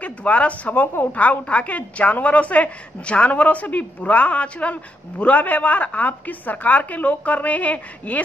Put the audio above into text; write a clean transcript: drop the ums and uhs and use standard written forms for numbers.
के द्वारा शवों को उठा उठा के जानवरों से भी बुरा आचरण, बुरा व्यवहार आपकी सरकार के लोग कर रहे हैं। ये।